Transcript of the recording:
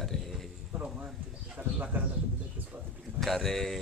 Romantic, la care dacă dădeai pe spate. Care.